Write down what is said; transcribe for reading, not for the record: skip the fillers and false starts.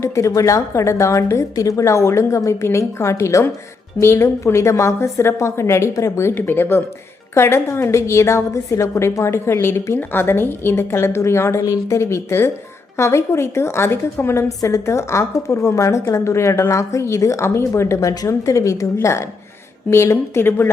திருவிழா கடந்த ஆண்டு திருவிழா ஒழுங்கமைப்பினை காட்டிலும் மேலும் புனிதமாக சிறப்பாக நடைபெற வேண்டும் எனவும், கடந்த ஆண்டு ஏதாவது சில குறைபாடுகள் இருப்பின் அதனை இந்த கலந்துரையாடலில் தெரிவித்து அவை குறித்து அதிக கவனம் செலுத்த ஆக்கப்பூர்வமான கலந்துரையாடலாக இது அமைய வேண்டும் என்றும் தெரிவித்துள்ளார். மேலும் திருவிழா.